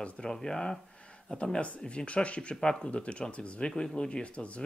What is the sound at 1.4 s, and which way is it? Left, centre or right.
Speech, left.